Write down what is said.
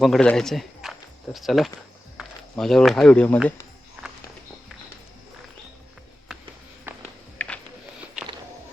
जायचं आहे. तर चला माझ्याबरोबर हा व्हिडिओमध्ये.